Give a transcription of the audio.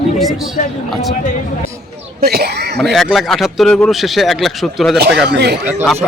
আচ্ছা, মানে 1,78,000-এর গরু শেষে 1,70,000 টাকা আপনি।